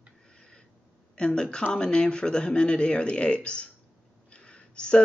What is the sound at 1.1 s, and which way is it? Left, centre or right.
Speech, centre.